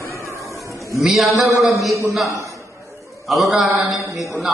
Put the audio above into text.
మీ అందరూ కూడా మీకున్న అవగాహనని, మీకున్న.